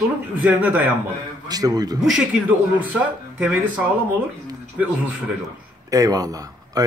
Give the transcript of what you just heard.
Üzerine dayanmalı. İşte buydu. Bu şekilde olursa temeli sağlam olur ve uzun süreli olur. Eyvallah.